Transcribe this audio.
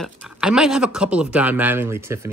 I might have a couple of Don Mattingly Tiffany.